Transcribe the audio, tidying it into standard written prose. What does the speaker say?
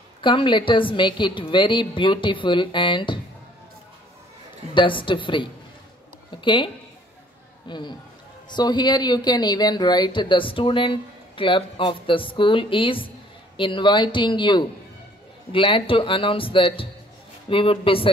Come, let us make it very beautiful and dust free. Okay? So here you can even write, the student club of the school is inviting you. Glad to announce that we would be